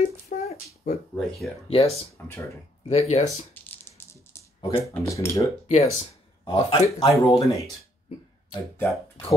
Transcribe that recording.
What? Right here. Yes. I'm charging. That, yes. Okay, I'm just going to do it. Yes. I rolled an 8. That.